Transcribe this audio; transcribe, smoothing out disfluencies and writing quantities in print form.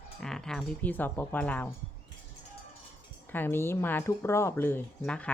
ทางพี่ๆสปปลาว ทางนี้มาทุกรอบเลยนะคะ